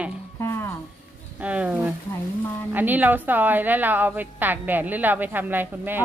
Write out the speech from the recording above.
ค่ะ เออ ลดไขมัน อันนี้เราซอยแล้วเราเอาไปตากแดดหรือเราไปทำอะไรคุณแม่?